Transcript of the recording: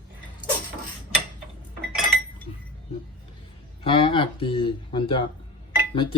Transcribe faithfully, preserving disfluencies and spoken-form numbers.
ถ้าอัดดีมันจะ ไม่